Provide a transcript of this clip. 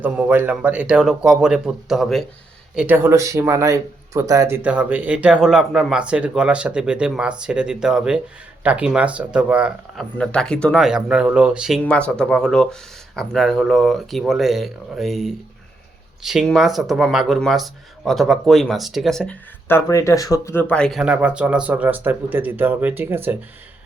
Mobile number. এটা হলো কবরে পুঁততে হবে, এটা হলো সীমানায় পোতায় দিতে হবে, এটা হলো আপনার মাছের গলার সাথে বেঁধে মাছ ছেড়ে দিতে হবে, টাকি মাছ অথবা আপনার টাকি তো নয়, আপনার হলো শিং মাছ অথবা হলো আপনার হলো কি বলে ওই শিং মাছ অথবা মাগুর মাছ অথবা কই মাছ, ঠিক আছে। তারপরে এটা শত্রুর পায়খানা বা চলাচল রাস্তায় পুঁতে দিতে হবে, ঠিক আছে।